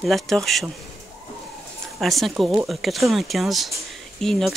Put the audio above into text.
La torche à 5,95 €. Inox.